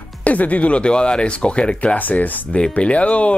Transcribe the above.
Este título te va a dar a escoger clases de peleador.